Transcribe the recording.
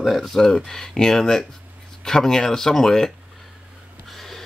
That. So, you know, that's coming out of somewhere.